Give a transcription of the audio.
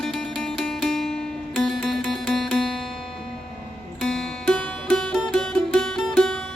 (no speech)